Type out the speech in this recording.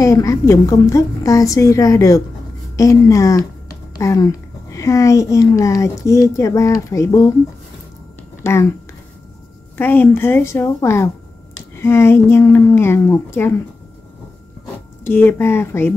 Em áp dụng công thức ta suy ra được N bằng 2L chia cho 3,4 bằng, các em thế số vào 2 nhân 5100 chia 3,4.